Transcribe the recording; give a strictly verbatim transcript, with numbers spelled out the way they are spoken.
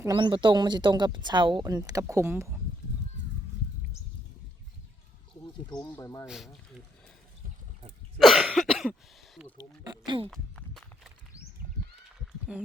นะมันบ่ตรงมันสิตรงกับเสาอันกับขุม คุ้มสิทุ่มไปไหมนะ บ่ทุ่ม